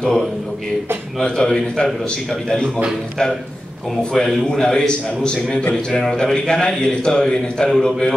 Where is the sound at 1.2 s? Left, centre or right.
Centre.